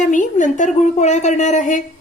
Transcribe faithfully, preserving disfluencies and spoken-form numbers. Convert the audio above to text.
मी नंतर गुळपोळ्या करणार आहे.